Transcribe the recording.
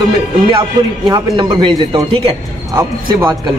तो मैं आपको यहाँ पे नंबर भेज देता हूँ, ठीक है, आपसे बात कर।